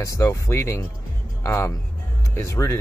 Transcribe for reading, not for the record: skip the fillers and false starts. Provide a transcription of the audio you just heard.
Though fleeting, is rooted